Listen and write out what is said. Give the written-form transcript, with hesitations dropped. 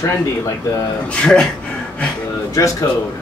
Trendy, like the dress code.